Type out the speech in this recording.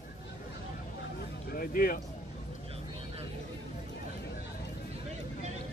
Good idea.